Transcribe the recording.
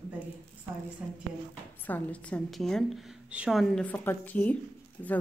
بلي، صار لي سنتين. صار لك سنتين. شلون فقدتي؟